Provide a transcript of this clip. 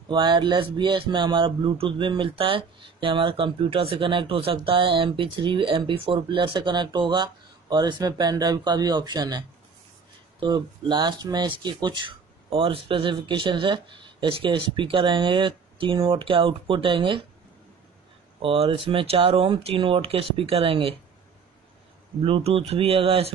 Wireless भी है, इसमें हमारा ब्लूटूथ भी मिलता है। ये हमारे कंप्यूटर से कनेक्ट हो सकता है, MP3 MP4 player से कनेक्ट होगा और इसमें पेन ड्राइव का भी ऑप्शन है। तो लास्ट में इसकी कुछ और स्पेसिफिकेशंस है। इसके स्पीकर रहेंगे, 3 वोट के आउटपुट रहेंगे और इसमें 4 ओम 3 वोट के स्पीकर रहेंगे। ब्लूटूथ भी हैगा इसमें।